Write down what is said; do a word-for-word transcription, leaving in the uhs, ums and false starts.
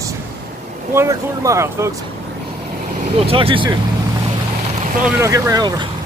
One and a quarter mile, folks. We'll talk to you soon. As long as we don't get ran over.